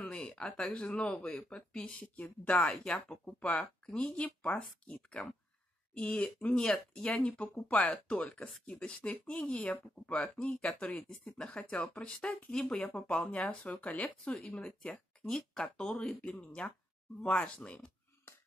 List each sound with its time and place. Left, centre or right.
0.0 s speech: centre